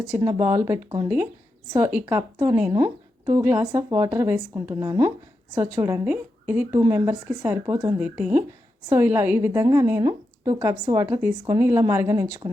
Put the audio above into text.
చిన్న బౌల్ పెట్టుకోండి. సో ఈ కప్తో నేను 2 glass of water వేసుకుంటున్నాను. సో చూడండి, ఇది 2 మెంబర్స్కి సరిపోతుంది టీ. సో ఇలా ఈ విధంగా నేను 2 కప్స్ వాటర్ తీసుకొని ఇలా మరగనించుకున్నాను.